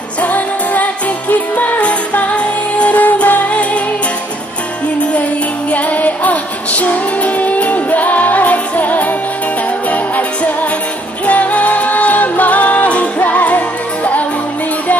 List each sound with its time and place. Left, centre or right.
0.2 s music: left
5.7 s music: left